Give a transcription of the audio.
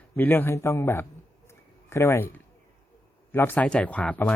มีเรื่องให้ต้องแบบ เขาเรียกว่า รับซ้ายจ่ายขวาประมาณ